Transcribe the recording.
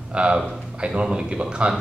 I normally give a context.